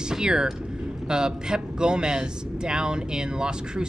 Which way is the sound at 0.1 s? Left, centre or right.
Centre.